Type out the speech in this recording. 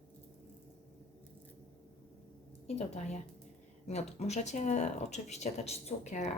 I dodaję miód. Możecie oczywiście dać cukier.